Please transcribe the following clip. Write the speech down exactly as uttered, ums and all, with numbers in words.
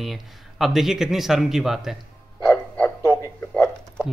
है। अब देखिए कितनी शर्म की बात है। भक्तों की भक्त।